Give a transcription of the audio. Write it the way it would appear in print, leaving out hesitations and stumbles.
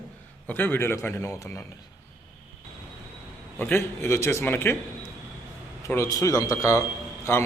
Okay, వీడియోలో continue అవుతుందండి. Okay, ఇది వచ్చేసి మనకి చూడవచ్చు, ఇదంతా కామన్.